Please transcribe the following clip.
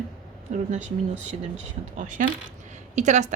Równa się minus 78. I teraz tak.